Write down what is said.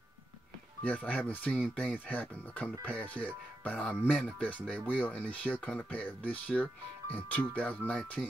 Yes, I haven't seen things happen or come to pass yet, but I'm manifesting they will, and they shall come to pass this year in 2019.